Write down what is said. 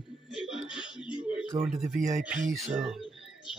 Going to the VIP, so.